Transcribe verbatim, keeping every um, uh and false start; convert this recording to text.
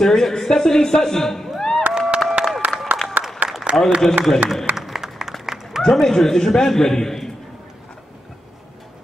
Area, Stephanie Sutton. Are the judges ready? Drum major, is your band ready?